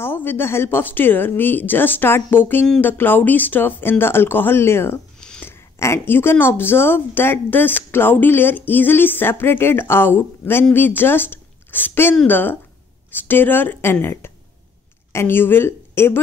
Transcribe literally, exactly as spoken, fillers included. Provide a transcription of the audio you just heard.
Now with the help of stirrer, we just start poking the cloudy stuff in the alcohol layer, and you can observe that this cloudy layer easily separated out when we just spin the stirrer in it, and you will able